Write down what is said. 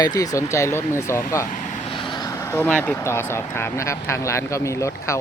ที่สนใจรถมือสองก็ โทรมาติดต่อสอบถามนะครับ ทางร้านก็มีรถเข้า